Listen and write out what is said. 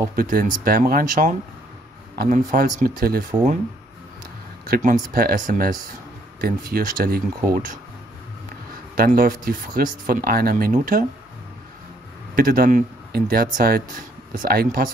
Auch bitte in Spam reinschauen. Andernfalls mit Telefon kriegt man es per SMS, den vierstelligen Code. Dann läuft die Frist von einer Minute. Bitte dann in der Zeit das Eigenpasswort.